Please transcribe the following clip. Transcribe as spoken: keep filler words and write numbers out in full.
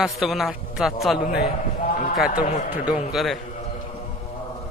असतं पण आता चालू नाही. आणि काय तर मोठं डोंगर आहे.